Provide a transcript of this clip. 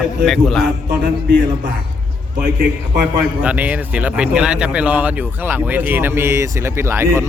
แม่กุหลาบ ตอนนั้นเบียร์ลำบากบอยเก่งปล่อยปล่อย ตอนนี้ศิลปินก็น่าจะไปรอกันอยู่ข้างหลังเวทีนะมีศิลปินหลายคน